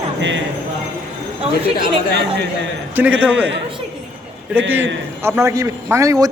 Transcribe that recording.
হ্যাঁ। অবশ্যই কিনে খেতে হবে। কিনে খেতে হবে? অবশ্যই কিনে খেতে হবে। এটা কি আপনারা কি বাঙালি?